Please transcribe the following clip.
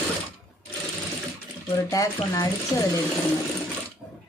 ஒரு டேக் ஒன்று அடித்து அதில் எடுத்துக்கணும்.